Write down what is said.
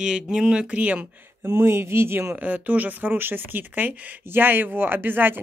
Дневной крем мы видим тоже с хорошей скидкой. Я его обязательно.